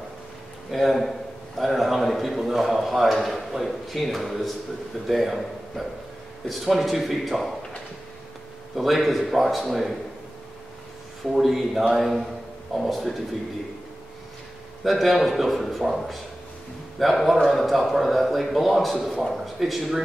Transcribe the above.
And I don't know how many people know how high Lake Keno is, the dam, but it's 22 feet tall. The lake is approximately 49, almost 50 feet deep. That dam was built for the farmers. That water on the top part of that lake belongs to the farmers. It should remain.